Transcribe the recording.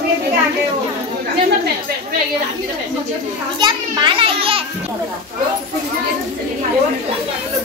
दीदी आपके बाल आई है।